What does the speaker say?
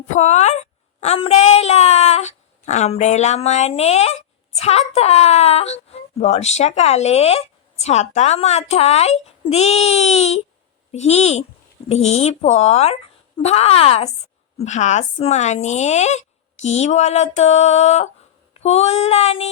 For umbrella. Umbrella মানে ছাতা। বর্ষাকালে ছাতা মাথায় দিই। V, V for vase. Vase মানে কি বলতো? ফুলদানি।